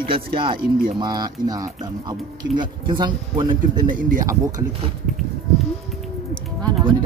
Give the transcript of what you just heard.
Gaskiya a India ma ina dan abu. Kin san wannan fim ɗin na India, Apocalypto? Bana. Wani.